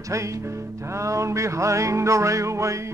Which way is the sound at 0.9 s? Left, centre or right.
Right.